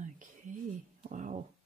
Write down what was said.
Okay, wow.